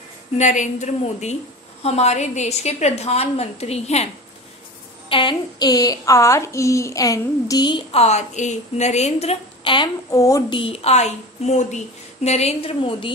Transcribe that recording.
Narendra Modi हमारे देश के प्रधानमंत्री हैं। NARENDRA Narendra, MODI Modi, Narendra Modi.